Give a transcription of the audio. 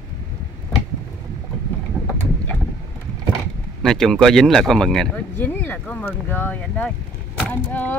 Nói chung có dính là có mừng rồi. Có dính là có mừng rồi anh ơi. Anh ơi.